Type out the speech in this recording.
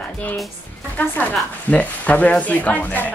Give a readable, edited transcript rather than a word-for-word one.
です。高さがね、食べやすいかもね。